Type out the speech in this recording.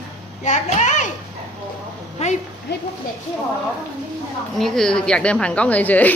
อยากได้ ให้พวกเด็กที่หอ นี่คืออยากเดินผ่านกล้องเฉยๆ